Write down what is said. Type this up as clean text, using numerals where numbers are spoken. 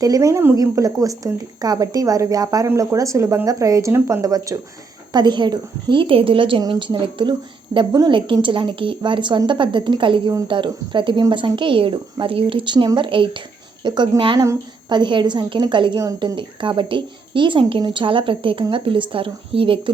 తెలివైన ముగింపులకు వస్తుంది. కాబట్టి వారు వ్యాపారంలో కూడా సులభంగా ప్రయోజనం పొందవచ్చు. 17. ఈ తేదీలో జన్మించిన వ్యక్తులు డబ్బును లెక్కించడానికి వారి స్వంత పద్ధతిని కలిగి ఉంటారు. ప్రతిబింబ సంఖ్య 7 మరియు రిచ్ నెంబర్ 8 యొక్క జ్ఞానం 17 సంఖ్యను కలిగి ఉంటుంది. కాబట్టి ఈ సంఖ్యను చాలా ప్రత్యేకంగా పిలుస్తారు. ఈ వ్యక్తులు.